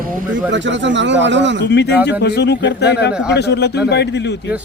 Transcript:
तुम्ही प्रचाराचा नारळ वाढवला ना. तुम्ही त्यांची फसवणूक करताय का? कुकडेश्वरला तुम्ही बाईट दिली होती.